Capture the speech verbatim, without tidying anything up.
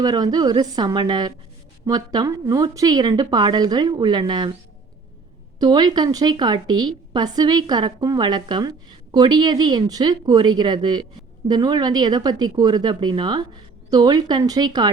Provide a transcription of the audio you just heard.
இவர் வந்து ஒரு சமணர். மொத்தம் நூற்றி இரண்டு பாடல்கள் உள்ளன. தோல் கன்றை காட்டி பசுவை கறக்கும் வழக்கம் கொடியது என்று கூறுகிறது. இந்த நூல் வந்து எதை பற்றி கூறுது அப்படின்னா, தோல் கன்றை காட்டி.